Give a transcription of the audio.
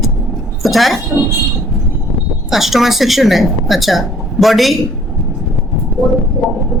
কোথায়? কাস্টমার সেকশনে। আচ্ছা, বডি।